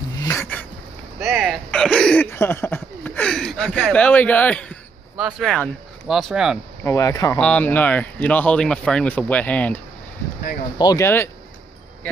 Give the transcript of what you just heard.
There. Okay. There we go. Last round. Last round. Oh, wait, I can't hold it No, you're not holding my phone with a wet hand. Hang on. I'll get it.